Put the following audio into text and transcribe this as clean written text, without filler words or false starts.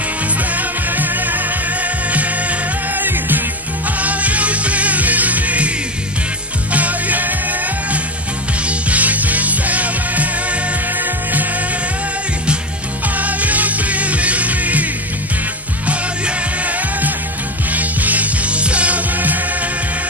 Stairway, are you feeling me? Oh yeah. Stairway, are you feeling me? Oh yeah. Stairway.